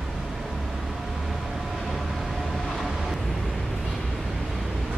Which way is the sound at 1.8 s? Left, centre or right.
Centre.